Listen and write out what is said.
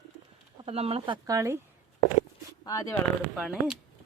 അപ്പം നമ്മളെ തക്കാളി ആദ്യ വിളവെടുപ്പാണ്.